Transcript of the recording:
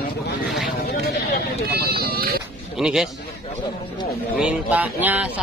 Ini guys, mintanya.